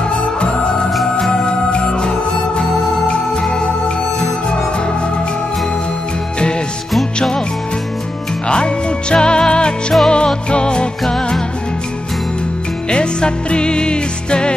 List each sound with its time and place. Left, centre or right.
0.4 s music: left
8.5 s music: left
12.9 s music: left